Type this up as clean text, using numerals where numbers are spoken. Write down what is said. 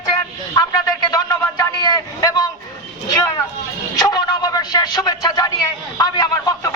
আপনাদেরকে ধন্যবাদ জানিয়ে এবং শুভ নববর্ষের শুভেচ্ছা জানিয়ে আমি আমার বক্তব্য।